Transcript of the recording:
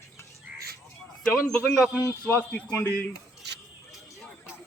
7 భుజంగాసనం. శ్వాస తీసుకోండి.